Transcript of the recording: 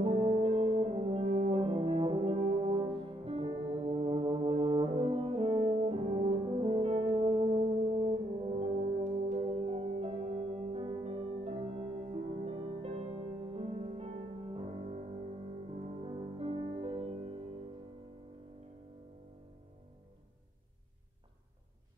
(no speech)